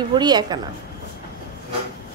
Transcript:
ভরি 1 আনা।